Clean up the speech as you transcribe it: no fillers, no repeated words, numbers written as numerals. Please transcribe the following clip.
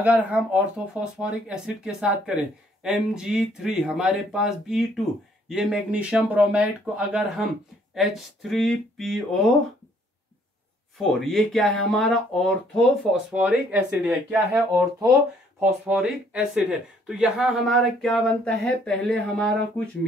अगर हम orthophosphoric acid के साथ करें Mg3 हमारे पास B2, ये मैग्नीशियम ब्रोमाइड को अगर हम H3PO4, ये क्या है हमारा ऑर्थोफॉस्फोरिक एसिड है। क्या है? ऑर्थोफॉस्फोरिक एसिड है। तो यहाँ हमारा क्या बनता है, पहले हमारा कुछ।